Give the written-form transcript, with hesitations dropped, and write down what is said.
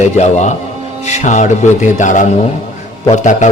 যাওয়া, সার বেঁধে দাঁড়ানো, পতাকা।